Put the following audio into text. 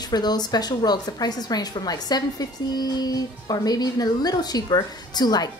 For those special rugs, the prices range from like $7.50 or maybe even a little cheaper to like